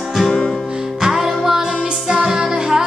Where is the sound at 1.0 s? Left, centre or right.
Centre.